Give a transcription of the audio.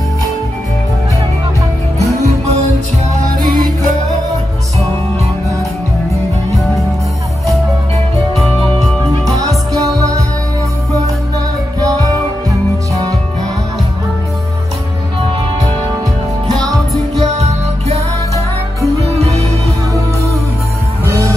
Untuk mencari kesombongan diri, lupa segala yang pernah kau ucapkan. Kau tinggalkan aku.